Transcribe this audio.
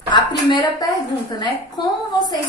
A primeira pergunta, né? Como vocês